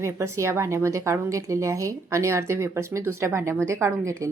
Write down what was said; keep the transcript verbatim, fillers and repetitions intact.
Wafers या भांड्यामध्ये काढून घेतलेले आहे आणि अर्धे वेफर्स मी दुसऱ्या भांड्यामध्ये काढून घेतलेले.